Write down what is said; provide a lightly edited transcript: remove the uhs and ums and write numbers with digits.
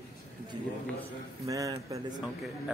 جی، میں پہلے ساں کہ۔